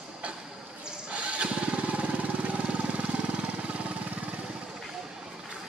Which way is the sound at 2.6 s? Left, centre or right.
Right.